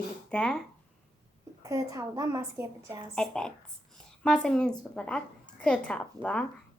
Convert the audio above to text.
Birlikte Kağıt havludan maske yapacağız. Evet. Malzememiz olarak kağıt havlu,